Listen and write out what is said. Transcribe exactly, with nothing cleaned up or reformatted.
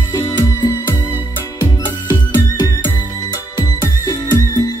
(no speech)